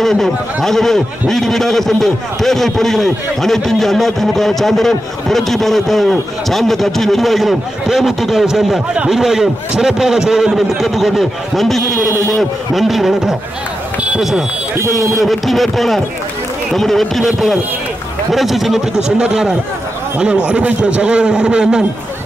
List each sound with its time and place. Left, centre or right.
0.0 s a man's voice: centre
14.9 s a man's voice: centre
18.9 s a man's voice: centre